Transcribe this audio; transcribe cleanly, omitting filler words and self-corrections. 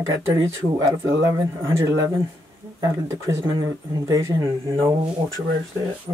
I got 32 out of 111 out of the Crimson Invasion. No ultra rares there.